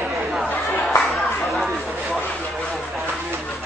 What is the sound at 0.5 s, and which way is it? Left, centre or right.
Chatter, left.